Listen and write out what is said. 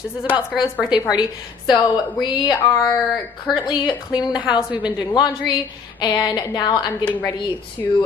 This is about Scarlett's birthday party. So we are currently cleaning the house. We've been doing laundry, and now I'm getting ready to